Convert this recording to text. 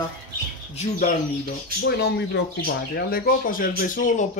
Giù dal nido. Voi non vi preoccupate, alle coco serve solo.